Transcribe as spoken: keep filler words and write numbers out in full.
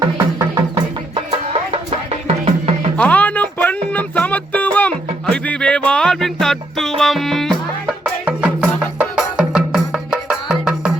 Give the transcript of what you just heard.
ஆணும் பெண்ணும் சமத்துவம், இதுவே வாழ்வின் தத்துவம்.